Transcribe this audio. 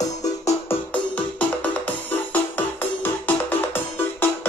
(no speech)